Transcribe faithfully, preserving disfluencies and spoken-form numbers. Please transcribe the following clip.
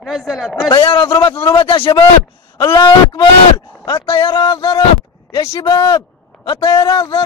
نزلت. الطيارة ضربت ضربت يا شباب، الله أكبر، الطيران ضرب يا شباب، الطيران ضرب.